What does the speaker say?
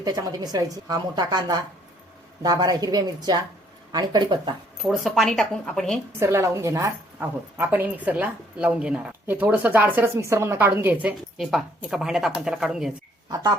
त्याच्यामध्ये मिसळायची. हा मोठा कांदा, 10-12 हिरव्या मिरच्या आणि कढीपत्ता. थोडंसं पाणी टाकून आपण हे मिक्सरला लावून घेणार आहोत. आपण हे मिक्सरला लावून घेणार आहोत. हे थोडंसं जाडसरच मिक्सरमधनं काढून घ्यायचंय. हे पहा, एका भांड्यात आपण त्याला काढून घ्यायचं. आता.